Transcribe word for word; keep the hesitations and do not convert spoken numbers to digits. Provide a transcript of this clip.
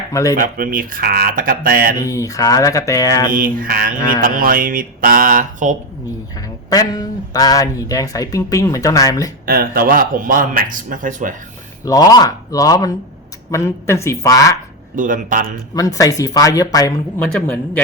มาเลยเนี่ย แบบมันมีขาตะกแตน นี่ขาตะกแตน มีหาง มีตังงอย มีตาครบ มีหางแป้นตานี่แดงใสปิ้งปิ้งเหมือนเจ้านายมันเลย เออ แต่ว่าผมว่าแม็กซ์ไม่ค่อยสวย ล้ออะล้อมันมันเป็นสีฟ้า ดูตันตัน มันใส่สีฟ้าเยอะไปมันมันจะเหมือน